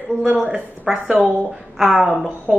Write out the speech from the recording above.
Little espresso